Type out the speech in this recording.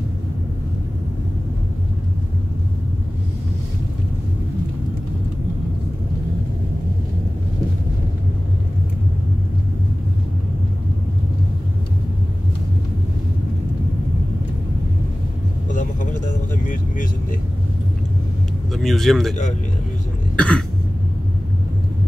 دا مخامخ دا میوزیم دی. دا میوزیم دی. میوزیم دی.